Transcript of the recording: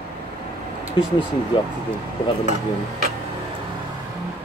Hiç mi işiniz yok sizin bu kadar izleyen?